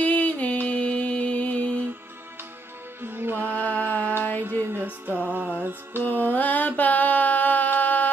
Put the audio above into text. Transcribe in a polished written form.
Why do the stars glow above?